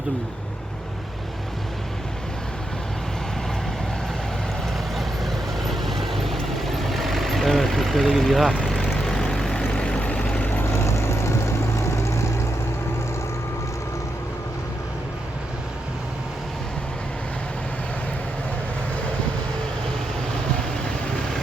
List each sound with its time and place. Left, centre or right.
4.9 s vehicle: centre
9.1 s vehicle: centre
10.0 s vehicle: left